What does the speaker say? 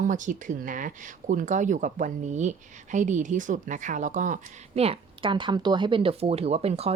มาคิดถึงนะ คุณก็อยู่กับวันนี้ให้ดีที่สุดนะคะ แล้วก็เนี่ยการทำตัวให้เป็น The Fool ถือว่าเป็นข้อ